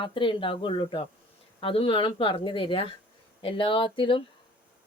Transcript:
മാത്രമേ ഉണ്ടാകുള്ളൂ കേട്ടോ. അതും വേണം പറഞ്ഞു തരിക എല്ലാത്തിലും.